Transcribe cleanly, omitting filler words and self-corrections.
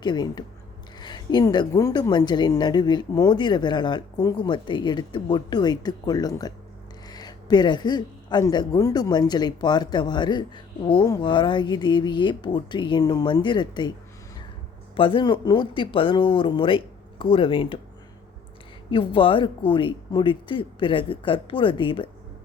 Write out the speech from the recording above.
வேண்டும். இந்த குண்டு மஞ்சளின் நடுவில் மோதிர விரலால் குங்குமத்தை எடுத்து பொட்டு வைத்து கொள்ளுங்கள். பிறகு அந்த குண்டு மஞ்சளை பார்த்தவாறு ஓம் வாராகி தேவியே போற்றி என்னும் மந்திரத்தை 111 முறை கூற வேண்டும். இவ்வாறு கூறி முடித்து பிறகு கற்பூர தீப.